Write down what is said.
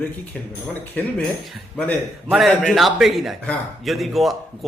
কি খেলবে না, মানে খেলবে মানে মানে নামবে কি না? হ্যাঁ। যদি গোয়া।